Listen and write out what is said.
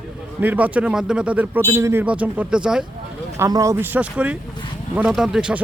নির্বাচনের মাধ্যমে তাদের প্রতিনিধি নির্বাচন করতে চায়। আমরাও বিশ্বাস করি গণতান্ত্রিক শাসন।